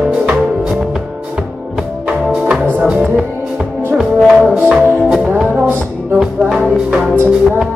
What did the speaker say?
'Cause I'm dangerous, and I don't see nobody but tonight.